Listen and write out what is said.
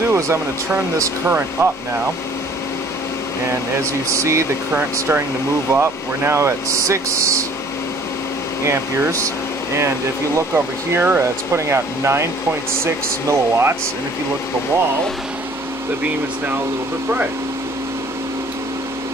Do is I'm going to turn this current up now, and as you see, the current starting to move up. We're now at 6 amperes, and if you look over here, it's putting out 9.6 milliwatts, and if you look at the wall, the beam is now a little bit brighter.